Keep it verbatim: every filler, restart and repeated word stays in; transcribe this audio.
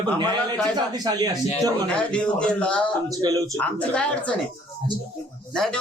पण न्यायालयाचीच आदेश आली असेल तर म्हणा. न्यायदेवतेला तुमची काय लवचिक आमची काय अडचण आहे? न्यायदेव.